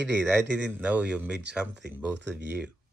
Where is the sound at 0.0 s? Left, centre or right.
Right.